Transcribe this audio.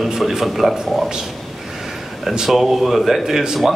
for different platforms. And so that is one.